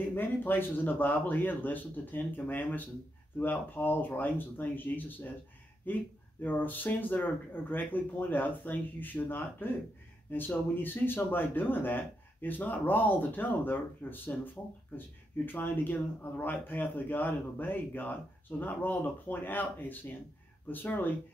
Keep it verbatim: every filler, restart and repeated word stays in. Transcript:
Many places in the Bible, he had listed the Ten Commandments, and throughout Paul's writings and things Jesus says, he there are sins that are directly pointed out, things you should not do. And so when you see somebody doing that, it's not wrong to tell them they're, they're sinful, because you're trying to get on the right path of God and obey God. So it's not wrong to point out a sin. But certainly,